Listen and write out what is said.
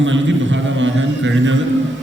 നൽകി ഭാഗമാകാൻ കഴിഞ്ഞത്.